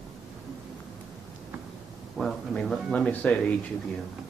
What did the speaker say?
Well, I mean, let me say to each of you,